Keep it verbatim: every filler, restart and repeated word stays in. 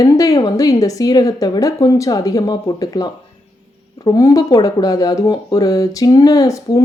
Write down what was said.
வெந்தயம் வந்து இந்த சீரகத்தை விட கொஞ்சம் அதிகமாக போட்டுக்கலாம். ரொம்ப போடக்கூடாது. அதுவும் ஒரு சின்ன ஸ்பூன்.